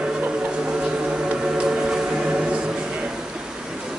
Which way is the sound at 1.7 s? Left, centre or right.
Centre.